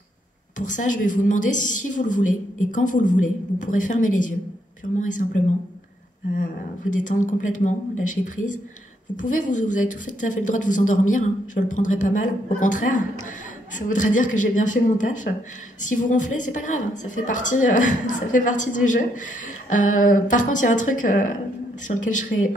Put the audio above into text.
Pour ça, je vais vous demander si vous le voulez et quand vous le voulez, vous pourrez fermer les yeux, purement et simplement, vous détendre complètement, lâcher prise. Vous avez tout à fait le droit de vous endormir, hein, je le prendrai pas mal, au contraire. Ça voudrait dire que j'ai bien fait mon taf. Si vous ronflez, c'est pas grave, hein, ça fait partie du jeu. Par contre, il y a un truc sur lequel je serai